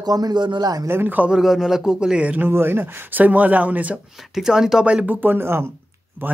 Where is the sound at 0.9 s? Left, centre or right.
Right.